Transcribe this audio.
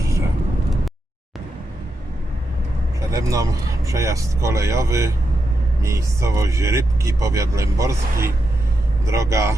Przede mną przejazd kolejowy, miejscowość Rybki, powiat lęborski, droga